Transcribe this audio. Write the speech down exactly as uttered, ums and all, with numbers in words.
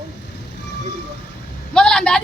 முதல்ல அந்த.